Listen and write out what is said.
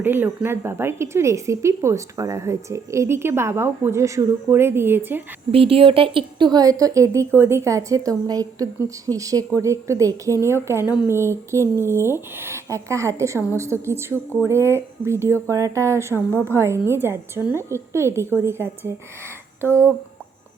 লোকনাথ বাবার কিছু recipe post করা হয়েছে। এদিকে বাবাও পুজো শুরু করে দিয়েছে। ভিডিওটা একটু হয়তো এদিক ওদিক আছে, তোমরা একটু ইসে করে একটু দেখে নিও, কেন মেয়েকে নিয়ে একা হাতে সমস্ত কিছু করে ভিডিও করাটা সম্ভব হয়নি, যার জন্য একটু এদিক ওদিক আছে। তো।